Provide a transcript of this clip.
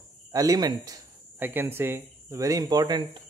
element, I can say, very important.